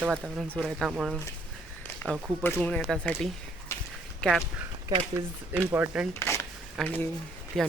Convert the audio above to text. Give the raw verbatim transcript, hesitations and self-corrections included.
वातावरण सुरू आहे, त्यामुळं अ, खूपच ऊन आहे. त्यासाठी cap cap is important आणि ती.